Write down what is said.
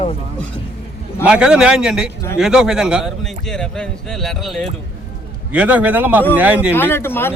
మాకేదో న్యాయం చేయండి, ఏదో ఒక విధంగా, ఏదో ఒక విధంగా మాకు న్యాయం చేయండి.